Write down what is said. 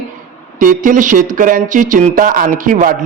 तेथील शेतकऱ्यांची चिंता आणखी वाढली.